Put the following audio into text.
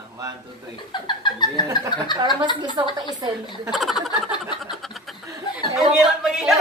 1, 2, 3. Ayan. Parang mas gusto ko ito isend. Ang hirap.